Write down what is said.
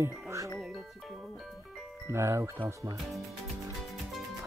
Tam bylo někde 3 kilometry. Ne, už tam jsme.